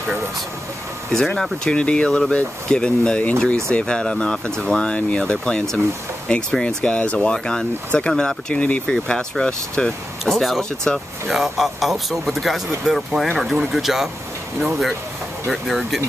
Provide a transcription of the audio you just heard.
Prepared us. Is there an opportunity a little bit, given the injuries they've had on the offensive line? You know, they're playing some inexperienced guys, a walk-on. Is that kind of an opportunity for your pass rush to establish itself? Yeah, I hope so. But the guys that are playing are doing a good job. You know, they're getting